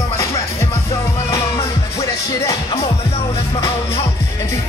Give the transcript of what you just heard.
On my strap, in my zone, all of my money, like where that shit at? I'm all alone, that's my only hope. And be